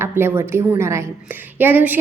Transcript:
आपल्यावरती होणार आहे. या दिवशी.